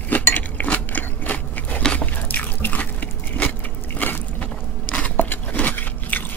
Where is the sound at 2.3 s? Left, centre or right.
Left.